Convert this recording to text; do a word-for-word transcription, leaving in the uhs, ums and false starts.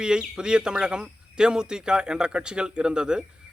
புதிய தமிழகம், தேமுதிக என்ற கட்சிகள் இருந்தது.